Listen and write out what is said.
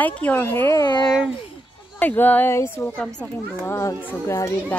Like your hair. Hi guys! Welcome sa aking vlog. So grabe.